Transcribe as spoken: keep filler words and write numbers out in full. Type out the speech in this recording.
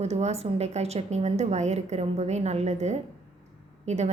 பொதுவாக சுண்டைக்காய் சட்னி வந்து வயிறுக்கு ரொம்பவே நல்லது. இதை.